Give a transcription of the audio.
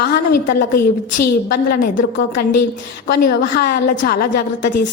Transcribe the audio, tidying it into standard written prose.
వాహనం ఇతరులకు ఇచ్చి ఇబ్బందులను ఎదుర్కోకండి. కొన్ని వ్యవహారాల్లో చాలా జాగ్రత్త.